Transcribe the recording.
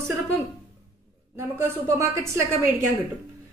സിറപ്പും നമുക്ക് സൂപ്പർ മാർക്കറ്റ്സിലൊക്കെ മേടിക്കാൻ കിട്ടും.